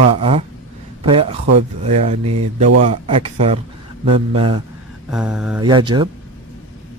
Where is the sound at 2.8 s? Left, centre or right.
Centre.